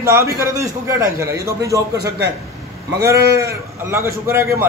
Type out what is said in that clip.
ना भी करे तो इसको क्या टेंशन है, ये तो अपनी जॉब कर सकता है। मगर अल्लाह का शुक्र है कि।